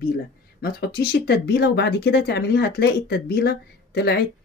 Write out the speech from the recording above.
ما تحطيش التتبيله وبعد كده تعمليها، هتلاقي التتبيله طلعت.